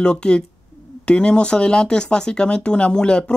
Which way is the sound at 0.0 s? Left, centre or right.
Left.